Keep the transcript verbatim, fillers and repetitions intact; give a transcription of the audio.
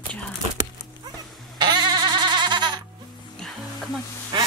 Job. Come on.